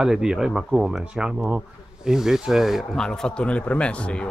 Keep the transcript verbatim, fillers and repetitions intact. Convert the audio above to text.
Dire ma come siamo, e invece... Ma l'ho fatto nelle premesse io.